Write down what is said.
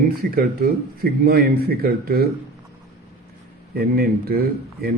N equal to sigma n equal to n into n.